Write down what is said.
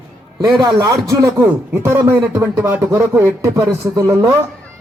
లేదా లాడ్జులకు ఇతరమైనటువంటి వాటి కొరకు ఎట్టి పరిస్థితులలో.